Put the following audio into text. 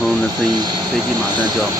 轰的声音，飞机马上就要。